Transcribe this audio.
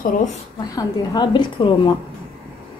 خروف راح نديرها بالكرومه.